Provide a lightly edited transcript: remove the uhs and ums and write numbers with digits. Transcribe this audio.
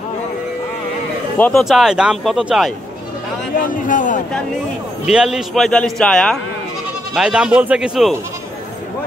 কত চাই দাম? কত চাই? 42-45 চাই। হ্যাঁ ভাই, দাম বলছে কিছু?